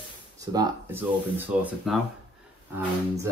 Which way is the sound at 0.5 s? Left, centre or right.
Centre.